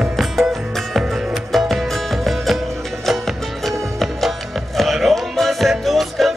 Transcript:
Aromas de tus